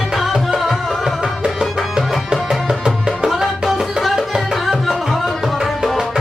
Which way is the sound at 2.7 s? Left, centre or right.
Right.